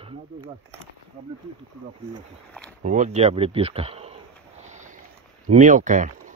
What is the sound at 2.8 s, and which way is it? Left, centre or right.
Speech, right.